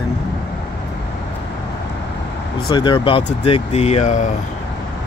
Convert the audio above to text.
Looks like they're about to dig the